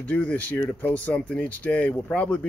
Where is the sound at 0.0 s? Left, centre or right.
Centre.